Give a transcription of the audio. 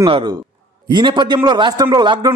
ఈ నేపథ్యంలో రాష్ట్రంలో లాక్డౌన్.